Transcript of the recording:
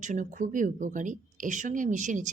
জন্য খুবই উপকারী। এর সঙ্গে মিশিয়ে নিচ্ছি।